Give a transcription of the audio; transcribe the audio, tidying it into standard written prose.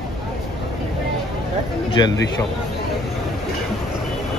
Jewellery shop.